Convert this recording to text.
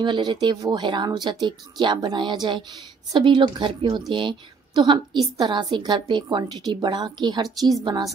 वाले रहते हैं वो हैरान हो जाते हैं कि क्या बनाया जाए। सभी लोग घर पे होते हैं तो हम इस तरह से घर पे क्वांटिटी बढ़ा के हर चीज़ बना।